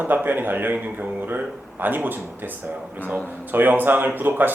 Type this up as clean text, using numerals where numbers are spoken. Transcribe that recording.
답변이 달려있는 경우를 많이 보지 못했어요. 그래서 저희 영상을 구독하신